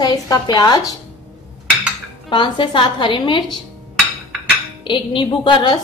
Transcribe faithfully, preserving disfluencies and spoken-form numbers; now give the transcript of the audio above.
इसका प्याज, पांच से सात हरी मिर्च, एक नींबू का रस।